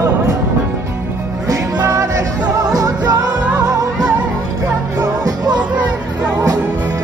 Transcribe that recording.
Ima nešto u tome kako pogledom.